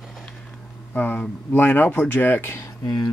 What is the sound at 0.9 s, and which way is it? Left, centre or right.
Speech, left.